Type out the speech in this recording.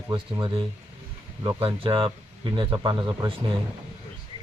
वस्तीमध्ये लोकांच्या पिण्याचा पाण्याचा प्रश्न आहे.